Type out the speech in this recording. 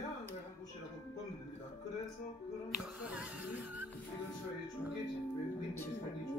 개항을 한 곳이라고 보면 됩니다. 그래서 그런 역사가 있으니 이 근처에 조개집, 외국인들이 살기.